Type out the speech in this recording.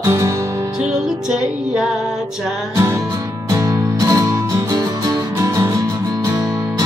Till the day I die.